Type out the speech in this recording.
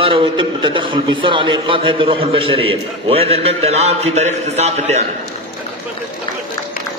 ويتم التدخل بسرعة لإنقاذ هذه الروح البشرية، وهذا المبدأ العام في طريقة الإسعاف بتاعنا.